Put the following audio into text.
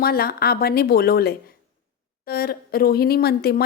मला आबांनी बोलवलंय. तर रोहिणी म्हणते,